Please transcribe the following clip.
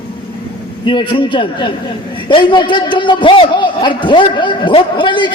কি শুনছেন? এই নোটের জন্য ভোট, আর ভোট পেলেই।